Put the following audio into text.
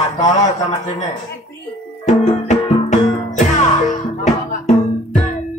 Tolol sama sini.